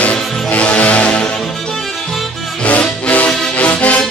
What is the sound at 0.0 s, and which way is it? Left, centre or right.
Music, left.